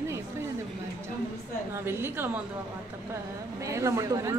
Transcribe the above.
நான் வெள்ளிக்கிழமை வந்து பார்த்தப்ப மேலே மட்டும்.